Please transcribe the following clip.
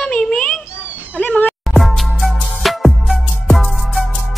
Miming? Ali mga.